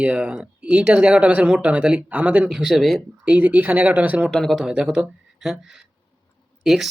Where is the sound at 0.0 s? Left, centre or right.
Centre.